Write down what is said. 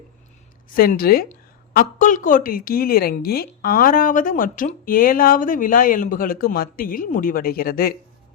சென்று அக்குள் கோட்டில் கீழிறங்கி 6வது மற்றும் 7வது விலா எலும்புகளுக்கு மத்தியில் முடிவடைகிறது.